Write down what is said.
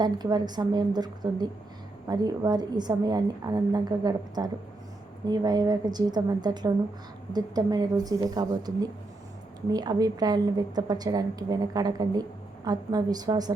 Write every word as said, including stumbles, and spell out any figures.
దానికి వారికి సమయం దొరుకుతుంది మరియు వారు ఈ సమయాన్ని ఆనందంగా గడుపుతారు. మీ వైవాహిక జీవితం అంతట్లోనూ అత్యుత్తమమైన రోజు ఇదే కాబోతుంది. మీ అభిప్రాయాలను వ్యక్తపరచడానికి వెనకాడకండి. ఆత్మవిశ్వాసం.